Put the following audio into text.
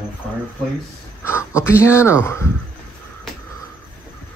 Fireplace. A piano.